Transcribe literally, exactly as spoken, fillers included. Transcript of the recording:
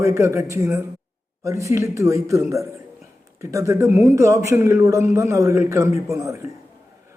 கட்சியினர் பரிசீலித்து வைத்திருந்தார்கள். கிட்டத்தட்ட மூன்று ஆப்ஷன்களுடன் தான் அவர்கள் கிளம்பி போனார்கள்.